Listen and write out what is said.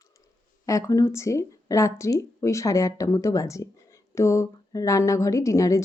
এখন হচ্ছে রাত্রি ওই 8:30 মতো বাজে। তো রান্নাঘরে ডিনারের।